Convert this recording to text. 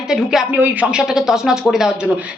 ঢুকে আপনি ওই সংসারটাকে তছনছ করে দেওয়ার জন্য।